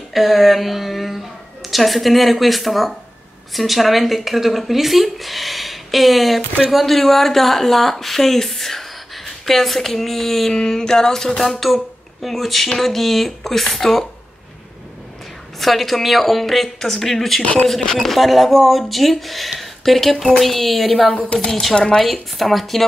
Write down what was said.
Cioè se tenere questa, ma sinceramente credo proprio di sì. E per quanto riguarda la face, penso che mi darò soltanto un goccino di questo solito mio ombretto sbrilluccicoso di cui vi parlavo oggi, perché poi rimango così, cioè ormai stamattina.